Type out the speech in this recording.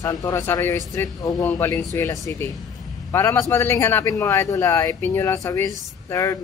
Santo Rosario Street, Ugong, Valenzuela City. Para mas madaling hanapin mga idol, ipin nyo lang sa West 3rd.